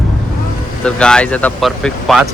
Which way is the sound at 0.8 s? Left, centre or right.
Centre.